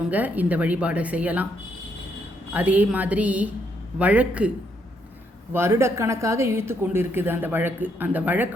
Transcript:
இந்த வழிபாடை செய்யலாம். அதே மாதிரி வழக்கு வருடக்கணக்காக இழுத்து கொண்டு இருக்குது. அந்த வழக்கு.